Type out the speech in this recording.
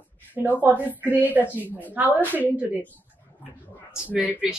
For this great achievement. How are you feeling today? It's very precious.